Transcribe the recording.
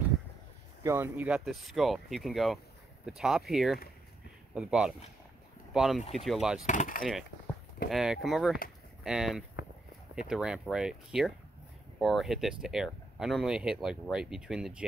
Going, you got this skull. You can go the top here or the bottom. Bottom gets you a lot of speed. Anyway, come over and hit the ramp right here, or hit this to air. I normally hit like right between the J.